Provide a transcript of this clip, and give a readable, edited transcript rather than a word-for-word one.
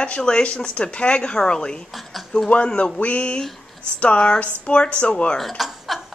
Congratulations to Peg Hurley, who won the WeStar Sports Award.